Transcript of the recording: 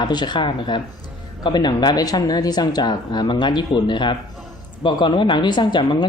บเพชฌฆาตนะครับ ก็เป็นหนัง live action นะที่สร้างจากมังงะญี่ปุ่นนะครับ บอกก่อนว่าหนังที่สร้างจากมังงะ